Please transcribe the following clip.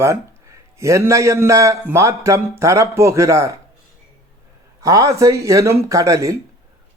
என்ன என்ன மாற்றம் தரப்போகிறார்? ஆசை எனும் கடலில்.